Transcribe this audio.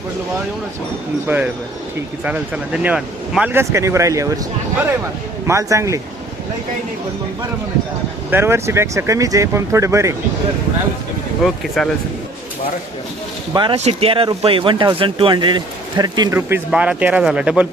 पडलं बा एवढंच. बरं बरं ठीक आहे, चालेल, चला, धन्यवाद. माल कस का निघू राहिली यावर्षी? बरं आहे माल. माल चांगले. नाही, काही नाही, पण मग बरं म्हणायचं. दरवर्षीपेक्षा कमीच आहे, पण थोडे बरे. ओके, चालेल सर. 1213 रुपये, ₹1213, 12-13 झाला डबल.